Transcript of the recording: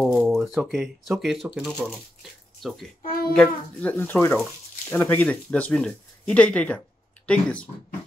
Oh, it's okay. It's okay. It's okay. No problem. It's okay. Throw it out. ଏନେ ଫେକି ଦେ ଡଷ୍ଟବିନରେ। ଇଟା, ଇଟା, ଇଟା। Take this.